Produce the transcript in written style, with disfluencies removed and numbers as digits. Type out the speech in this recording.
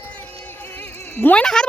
ময়না হাত।